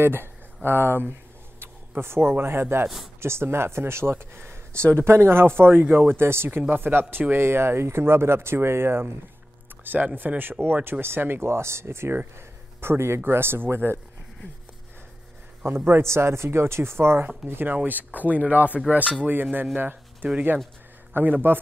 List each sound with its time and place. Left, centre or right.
0.0 s speech: right
10.1 s speech: right
12.4 s a sound: right
13.2 s speech: right
15.6 s speech: right
17.7 s speech: right
19.5 s speech: right